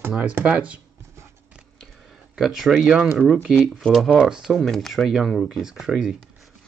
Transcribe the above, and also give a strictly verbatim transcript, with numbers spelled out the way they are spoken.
Nice patch. Got Trae Young rookie for the Hawks. So many Trae Young rookies. Crazy.